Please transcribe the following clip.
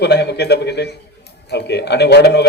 कोण आहे मुख्याध्यापक इथे? ओके. आणि वॉर्डन वगैरे?